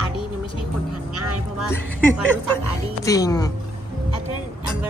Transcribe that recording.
อาร์ดี้นี่ไม่ใช่คนทานง่าย เพราะว่าวันรู้จักอาร์ดี้ จริง Adrian I'm.